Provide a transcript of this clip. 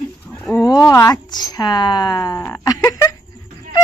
ও আচ্ছা।